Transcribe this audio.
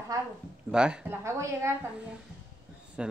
Hago. Va. Se las hago llegar también.